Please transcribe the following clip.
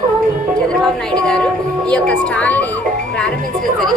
చంద్రబాబు నాయుడు గారు ఈ యొక్క స్టాల్ని ప్రారంభించడం జరిగింది.